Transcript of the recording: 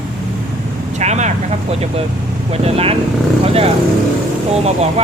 ช้ามากนะครับกว่าจะเบิกกว่าจะร้านเขาจะ โทรมาบอกว่า